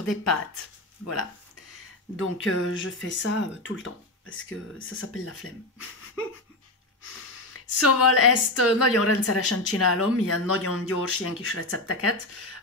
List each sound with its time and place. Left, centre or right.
0.1 s speech: left
2.1 s a woman's voice: left
7.5 s a woman's voice: left